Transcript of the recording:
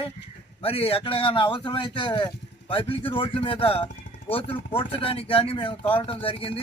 మరి ఎక్కడికైనా అవసరమైతే పబ్లిక్ రోడ్ల మీద గోతులు పూడ్చడానికి కానీ మేము తోలటం జరిగింది.